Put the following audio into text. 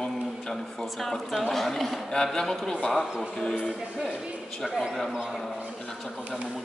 Un pianoforte a quattro mani e abbiamo trovato che, beh, ci accordiamo molto.